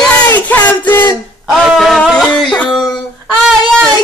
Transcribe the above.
Aye, Captain! I can't hear you. Aye, aye,